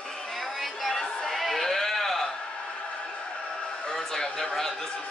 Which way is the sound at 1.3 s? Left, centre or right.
Centre.